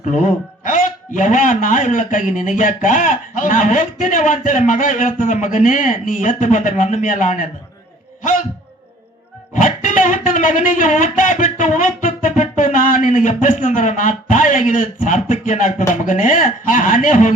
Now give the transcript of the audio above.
ಮಕ್ಕಳು. ಯವ್ವ, ನಾ ಇರ್ಲಕ್ಕಾಗಿ ನಿನಗ್ಯಾಕ, ನಾ ಹೋಗ್ತೀನಿ ಅವ್ವ ಅಂತೇಳಿ ಮಗ ಹೇಳ್ತದ. ಮಗನೇ, ನೀ ಎದ್ದು ಬಂದ್ರೆ ನನ್ನ ಮೇಲೆ ಆಣೆ ಅದ. ಹೊಟ್ಟಿಲೆ ಹುಟ್ಟಿದ ಮಗನಿಗೆ ಊಟ ಬಿಟ್ಟು ಉಣುತ್ತುತ್ತ ಬಿಟ್ಟು ನಾ ನಿನಗೆ ಎಬ್ಬಿಸ್ನಂದ್ರ ನಾ ತಾಯಿಯಾಗಿದೆ ಸಾರ್ಥಕ ಏನಾಗ್ತದ ಮಗನೇ? ನಾನೇ ಹೋಗಿ.